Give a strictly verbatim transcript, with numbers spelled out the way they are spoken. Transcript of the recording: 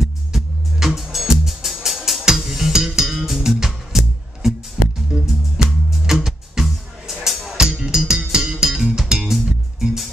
(no speech)